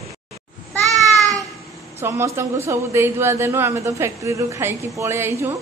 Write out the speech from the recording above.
Bye. ସମସ୍ତଙ୍କୁ ସବୁ ଦେଇ ଦୁଆ ଦେନୁ, ଆମେ ତ ଫ୍ୟାକ୍ଟ୍ରିରୁ ଖାଇକି ପଳେଇ ଆଇଛୁ।